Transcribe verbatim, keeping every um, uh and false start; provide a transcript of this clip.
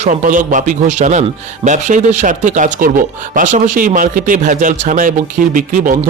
সম্পাদক বাপি ঘোষ জানান, ব্যবসায়ীদের স্বার্থে কাজ করব, পাশাপাশি এই মার্কেটে ভেজাল ছানা এবং ক্ষীর বিক্রি বন্ধ।